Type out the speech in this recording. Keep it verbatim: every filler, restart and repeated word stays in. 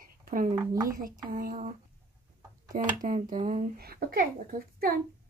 Put on the music dial. Dun dun dun. Okay, look what's done.